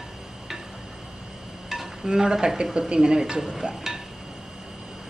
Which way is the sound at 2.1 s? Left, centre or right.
Centre.